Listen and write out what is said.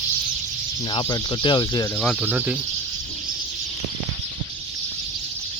ને આપણે તો ટેવ છે એટલે વાંધો નથી.